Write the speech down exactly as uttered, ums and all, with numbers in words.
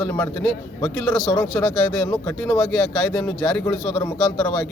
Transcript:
ಮಾಡ್ತೀನಿ. ವಕೀಲರ ಸಂರಕ್ಷಣಾ ಕಾಯ್ದೆಯನ್ನು ಕಠಿಣವಾಗಿ ಆ ಕಾಯ್ದೆಯನ್ನು ಜಾರಿಗೊಳಿಸೋದರ ಮುಖಾಂತರವಾಗಿ.